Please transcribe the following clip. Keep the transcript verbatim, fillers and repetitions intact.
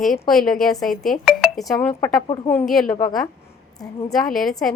हे पहिलं गॅस आहे ते, त्याच्यामुळे पटापट होऊन गेलं बघा आणि झालेलंच आहे.